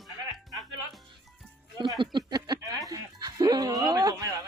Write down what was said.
นั่นแหละอ่ะขึ้นรถ ขึ้นรถไป ไปไหม เออไปส่งแม่เหรอ